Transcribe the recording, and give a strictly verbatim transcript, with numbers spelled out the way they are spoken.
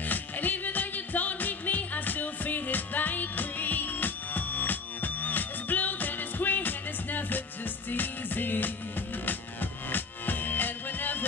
And even though you don't need me, I still feel it like green. It's blue, then it's green, and it's never just easy. And whenever